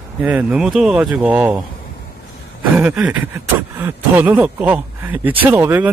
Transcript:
예, 너무 더워가지고 돈은 없고 2,500원.